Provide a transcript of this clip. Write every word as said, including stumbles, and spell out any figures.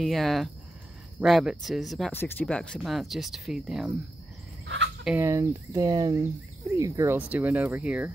The uh, rabbits is about sixty bucks a month just to feed them. And then, what are you girls doing over here?